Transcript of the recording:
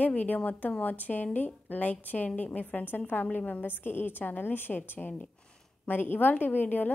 Video మొత్తం watch చేయండి, like చేయండి, మీ friends and family మెంబర్స్కి ఈ ఛానల్ని షేర్ చేయండి. మరి ఇవాళ వీడియోలో